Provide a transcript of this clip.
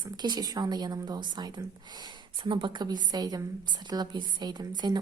Keşke şu anda yanımda olsaydın. Sana bakabilseydim, sarılabilseydim, seninle.